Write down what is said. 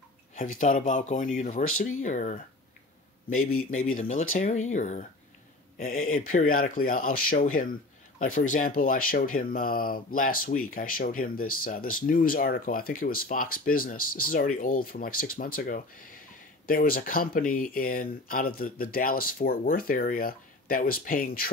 Have you thought about going to university or maybe the military? Or and periodically I'll show him, like, for example, I showed him last week, I showed him this news article. I think it was Fox Business. This is already old from like 6 months ago. There was a company out of the Dallas-Fort Worth area that was paying